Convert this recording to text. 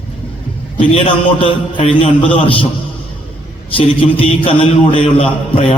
പിന്നീട് അങ്ങോട്ട് കഴിഞ്ഞ 9 വർഷം ശരിക്കും തീ കനലിലൂടെയുള്ള പ്രയാണം.